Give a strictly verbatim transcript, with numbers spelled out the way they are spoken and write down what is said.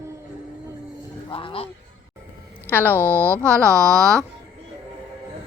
วางแล้ว ฮัลโหลพ่อเหรอ?